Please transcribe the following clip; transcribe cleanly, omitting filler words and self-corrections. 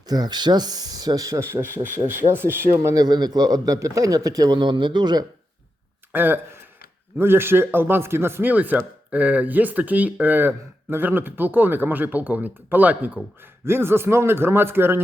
Так, щас, щас, щас, щас, щас, щас, щас ще в мене виникло одне питання, таке воно не дуже. Ну, якщо Албанський насмілиться, є такий, навірно, підполковник, а може і полковник, Палатніков. Він засновник громадської організації.